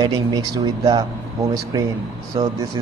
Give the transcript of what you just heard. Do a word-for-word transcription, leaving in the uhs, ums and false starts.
Getting mixed with the home screen. So this is.